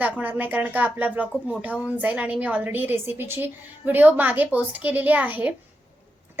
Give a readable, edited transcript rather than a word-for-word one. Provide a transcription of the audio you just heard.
दाखवणार नाही, कारण का आपला ब्लॉग खूप मोठा होऊन जाईल आणि मी ऑलरेडी रेसिपीची व्हिडिओ मागे पोस्ट केलेली आहे.